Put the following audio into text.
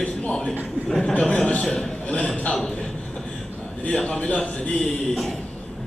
Semua boleh. Kita punya marshal. Kalau nak tahu. Jadi alhamdulillah, jadi.